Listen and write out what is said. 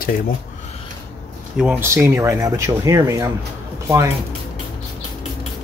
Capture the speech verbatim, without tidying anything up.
Table. You won't see me right now, but you'll hear me. I'm applying.